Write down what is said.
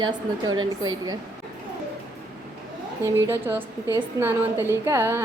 చేస్తుందో చూడండి క్వైట్గా. నేను వీడియో తీస్తున్నాను అని తెలియక.